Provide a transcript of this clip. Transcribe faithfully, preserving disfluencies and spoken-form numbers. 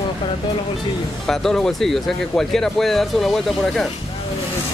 Para todos los bolsillos. Para todos los bolsillos, o sea que cualquiera puede darse una vuelta por acá.